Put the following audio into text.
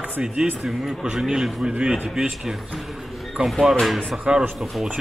Акции действий мы поженили две эти печки, Кампар и Сахару, что получили.